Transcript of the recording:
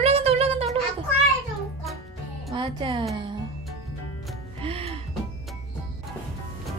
올라간다, 올라간다, 올라간다. 아쿠아리움 같아. 맞아.